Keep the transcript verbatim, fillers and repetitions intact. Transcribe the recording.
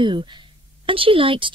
And she liked.